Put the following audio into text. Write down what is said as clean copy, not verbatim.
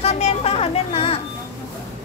ၶႃႈမႅၼ်ႈပႃးၶႃႈ မႅၼ်ႈၼႃႇ။